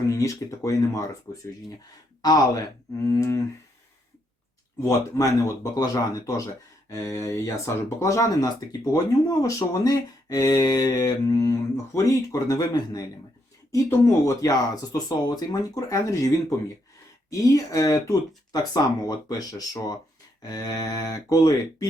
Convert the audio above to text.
Ніжки такої немає розповсюдження. Але от, в мене от баклажани теж, я саджу баклажани, у нас такі погодні умови, що вони хворіють корневими гнилями. І тому от я застосовував цей Манікур Energy, він поміг. І тут так само от пише, що коли